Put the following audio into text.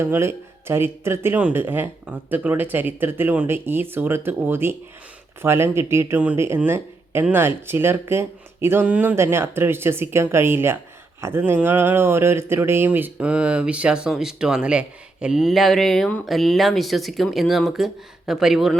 ചരിത്രത്തിലുമുണ്ട്, മഹത്തുക്കളുടെ ചരിത്രത്തിലുമുണ്ട് ഈ സൂറത്ത് ഓതി ഫലം കിട്ടിയിട്ടുമുണ്ട് എന്ന്. എന്നാൽ ചിലർക്ക് ഇതൊന്നും തന്നെ അത്ര വിശ്വസിക്കാൻ കഴിയില്ല. അത് നിങ്ങൾ ഓരോരുത്തരുടെയും വിശ്വാസവും ഇഷ്ടമാണല്ലേ. എല്ലാവരെയും എല്ലാം വിശ്വസിക്കും എന്ന് നമുക്ക് പരിപൂർണ്ണ.